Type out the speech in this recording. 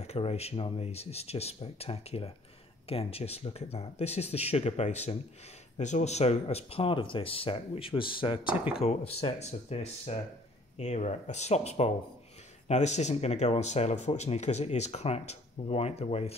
Decoration on these is just spectacular. Again, just look at that. This is the sugar basin. There's also, as part of this set, which was typical of sets of this era, a slops bowl. Now this isn't going to go on sale, unfortunately, because it is cracked right the way